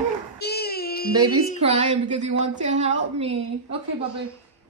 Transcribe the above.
Baby's crying because he wants to help me. Okay, Bobby.